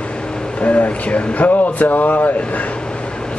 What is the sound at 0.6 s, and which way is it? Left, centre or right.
Speech, left.